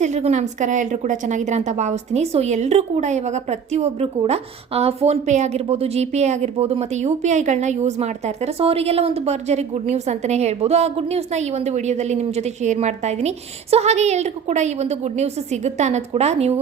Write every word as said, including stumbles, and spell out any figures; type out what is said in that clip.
ಎಲ್ರಿಗೂ ನಮಸ್ಕಾರ. ಎಲ್ಲರೂ ಕೂಡ ಚೆನ್ನಾಗಿದ್ದೀರಾ ಅಂತ ಭಾವಿಸ್ತೀನಿ. ಸೊ ಎಲ್ಲರೂ ಕೂಡ ಇವಾಗ ಪ್ರತಿಯೊಬ್ಬರು ಕೂಡ ಫೋನ್ಪೇ ಆಗಿರ್ಬೋದು, ಜಿ ಪೇ ಆಗಿರ್ಬೋದು ಮತ್ತು ಯು ಪಿ ಐಗಳನ್ನ ಯೂಸ್ ಮಾಡ್ತಾ ಇರ್ತಾರೆ. ಸೊ ಅವರಿಗೆಲ್ಲ ಒಂದು ಭರ್ಜರಿ ಗುಡ್ ನ್ಯೂಸ್ ಅಂತಲೇ ಹೇಳ್ಬೋದು. ಆ ಗುಡ್ ನ್ಯೂಸ್ನ ಈ ಒಂದು ವಿಡಿಯೋದಲ್ಲಿ ನಿಮ್ಮ ಜೊತೆ ಶೇರ್ ಮಾಡ್ತಾ ಇದ್ದೀನಿ. ಸೊ ಹಾಗೆ ಎಲ್ರಿಗೂ ಕೂಡ ಈ ಒಂದು ಗುಡ್ ನ್ಯೂಸ್ ಸಿಗುತ್ತಾ ಅನ್ನೋದು ಕೂಡ ನೀವು.